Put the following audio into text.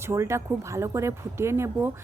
ঝোলটা খুব ভালো করে ফুটিয়ে নেব।